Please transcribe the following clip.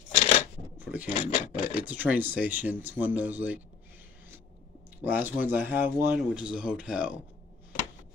For the camera, but it's a train station. It's one of those like last ones I have one, which is a hotel.